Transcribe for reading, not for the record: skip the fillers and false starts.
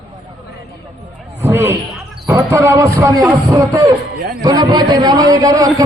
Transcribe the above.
శ్రీ కొత్త రామస్వామి ఆస్తులతో గుణపాటి రామయ్య గారు.